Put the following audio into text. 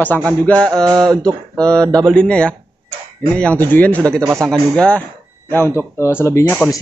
Pasangkan juga untuk double din-nya ya. Ini yang 7 in sudah kita pasangkan juga ya. Untuk selebihnya kondisi.